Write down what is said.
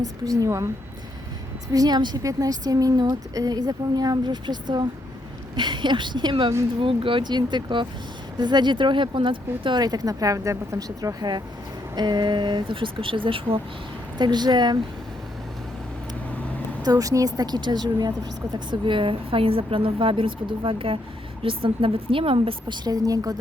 Spóźniłam. Spóźniłam się 15 minut i zapomniałam, że już przez to ja już nie mam 2 godzin, tylko w zasadzie trochę ponad półtorej tak naprawdę, bo tam się trochę to wszystko jeszcze zeszło. Także to już nie jest taki czas, żebym ja to wszystko tak sobie fajnie zaplanowała, biorąc pod uwagę, że stąd nawet nie mam bezpośredniego.